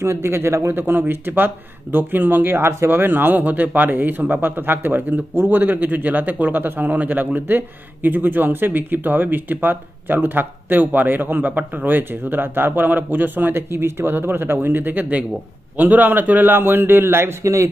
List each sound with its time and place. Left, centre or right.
0.0 s a man's voice: right
0.7 s a man's voice: right